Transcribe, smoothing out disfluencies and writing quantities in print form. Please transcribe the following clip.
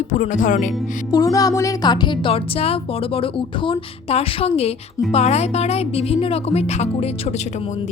পুরনো ধরনের। পুরনো আমলের কাঠের দরজা, বড় বড় উঠোন, তার সঙ্গে পাড়ায় পাড়ায় বিভিন্ন রকমের ঠাকুরের ছোট ছোট মন্দির।